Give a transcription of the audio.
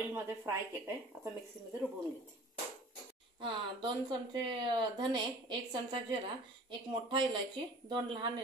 ऑइलमध्ये fry केलं आहे, आता मिक्सीमध्ये रुबवून घेते. 2 चमचे धने, 1 चमचा जिरा, 1 मोठा इलायची, 2 लहान.